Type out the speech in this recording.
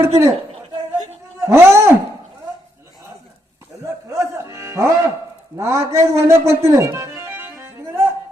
ಬಿಡ್ತೀನಿ. ಹಾ ಹಾ, ನಾಲ್ಕೈದು ಒಂದೇ ಕೊಡ್ತೀನಿ.